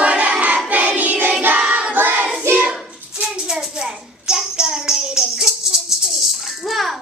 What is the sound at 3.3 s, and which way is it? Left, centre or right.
Child singing, centre.